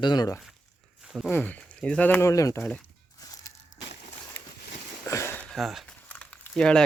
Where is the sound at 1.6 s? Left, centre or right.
Left.